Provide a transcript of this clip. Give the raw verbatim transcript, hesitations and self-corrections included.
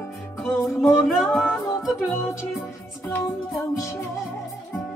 Kormoranów w blocie splątał się.